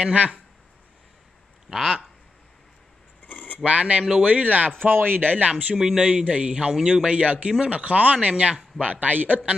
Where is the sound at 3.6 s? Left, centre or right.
Right.